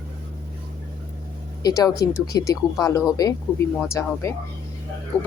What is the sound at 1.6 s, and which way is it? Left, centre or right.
Speech, centre.